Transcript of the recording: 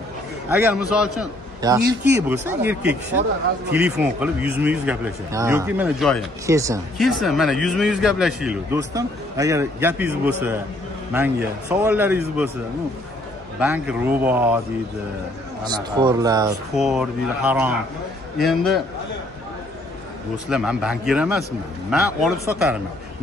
Agar misol uchun erkak bo'lsa, erkak kishi telefon qilib yuzma-yuz gaplashadi. Yoki mana joyim. Kelsin. Kelsin, mana yuzma-yuz gaplashaylik, do'stim. Agar gapingiz bo'lsa, menga savollaringiz bo'lsa, bank ribo deydi, sutxo'rlar, sutxo'r deydi, harom. Endi do'stlar, men bankir emasman. Men olib sotarman.